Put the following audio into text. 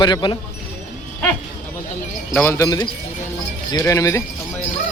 చెప్పనా? 9908.